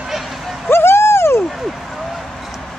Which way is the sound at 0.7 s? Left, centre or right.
Left.